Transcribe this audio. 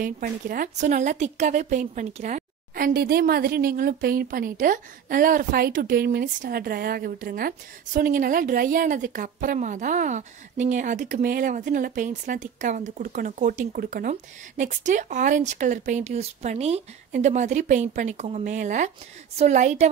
Paint பண்ணிக்கிறேன். So நல்லா திக்காகவே paint பண்ணிக்கிறேன். அண்ட் இதே மாதிரி நீங்களும் பெயிண்ட் பண்ணிவிட்டு நல்லா ஒரு 5 to 10 minutes நல்லா ட்ரை ஆக விட்டுருங்க. ஸோ நீங்கள் நல்லா ட்ரை ஆனதுக்கு அப்புறமா தான் நீங்கள் அதுக்கு மேலே வந்து நல்லா பெயிண்ட்ஸ்லாம் திக்காக வந்து கொடுக்கணும், கோட்டிங் கொடுக்கணும். Next orange colour paint use பண்ணி இந்த மாதிரி பெயிண்ட் பண்ணிக்கோங்க மேலே. ஸோ லைட்டாக.